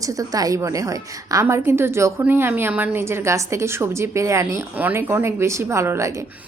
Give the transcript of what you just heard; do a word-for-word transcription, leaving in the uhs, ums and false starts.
তো তাই মনে হয়। আমার কিন্তু যখনই আমি আমার নিজের গাছ থেকে সবজি পেড়ে আনি, অনেক অনেক বেশি ভালো লাগে।